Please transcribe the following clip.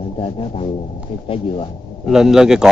Lên trên nó bằng cái trái dừa. Lên lên cây cổ.